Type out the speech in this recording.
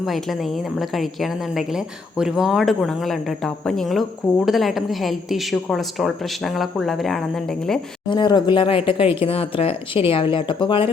വയറ്റിൽ നെയ്യ് നമ്മൾ കഴിക്കുകയാണെന്നുണ്ടെങ്കിൽ ഒരുപാട് ഗുണങ്ങളുണ്ട് കേട്ടോ. അപ്പോൾ നിങ്ങൾ കൂടുതലായിട്ട് നമുക്ക് health issue, cholesterol പ്രശ്നങ്ങളൊക്കെ ഉള്ളവരാണെന്നുണ്ടെങ്കിൽ അങ്ങനെ റെഗുലറായിട്ട് കഴിക്കുന്നത് അത്ര ശരിയാവില്ല കേട്ടോ. അപ്പോൾ വളരെ